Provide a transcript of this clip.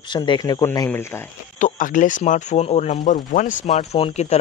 Option देखने को नहीं मिलता है। तो अगले स्मार्टफोन और नंबर 1 स्मार्टफोन की तरफ।